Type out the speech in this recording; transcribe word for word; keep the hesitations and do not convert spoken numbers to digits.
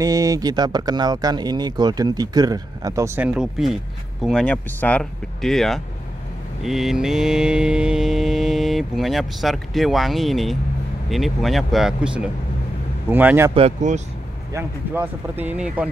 Ini kita perkenalkan, ini Golden Tiger atau Sen Ruby. Bunganya besar, gede ya. Ini bunganya besar, gede, wangi ini. Ini bunganya bagus loh. Bunganya bagus. Yang dijual seperti ini.